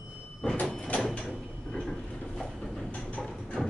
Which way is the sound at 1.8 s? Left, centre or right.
Centre.